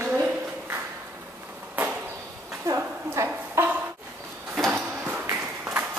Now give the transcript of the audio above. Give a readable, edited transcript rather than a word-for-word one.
Yeah, okay.